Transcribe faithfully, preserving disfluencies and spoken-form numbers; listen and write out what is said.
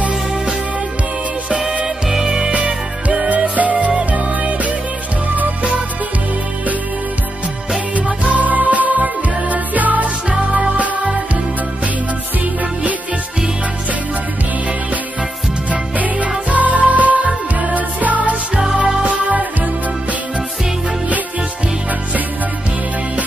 Neşeli, yüzün ay güneş toprak deniz. Ey vatan gözyaşların dinsin yetiştik çünkü biz. Ey vatan gözyaşların dinsin yetiştik çünkü biz.